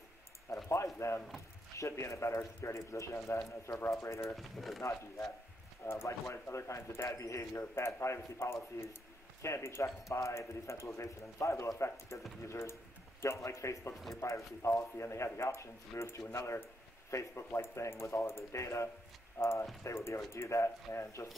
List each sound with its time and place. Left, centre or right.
0.5 s a sound: left
0.9 s a man's voice: left
4.4 s speech: centre
5.8 s a man's voice: left
7.1 s a man's voice: left
12.4 s a man's voice: left